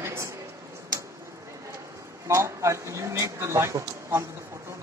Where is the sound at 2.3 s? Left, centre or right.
Right.